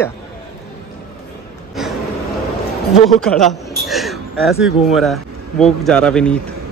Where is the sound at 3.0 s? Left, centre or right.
Centre.